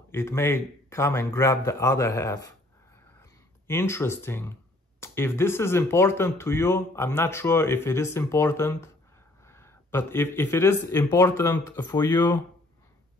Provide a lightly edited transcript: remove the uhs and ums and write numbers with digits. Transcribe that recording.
It may come and grab the other half. Interesting. If this is important to you, I'm not sure if it is important, but if it is important for you,